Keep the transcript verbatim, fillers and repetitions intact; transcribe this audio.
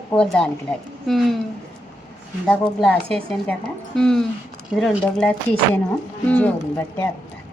దానికి లాగా. ఉమ్. ఇందాక ఒక గ్లాస్ వేసాను కదా, ఉమ్. ఇది రెండో గ్లాస్ తీసాను. జోరుని బట్టి వేస్తా.